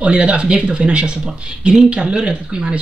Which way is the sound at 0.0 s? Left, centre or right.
Right.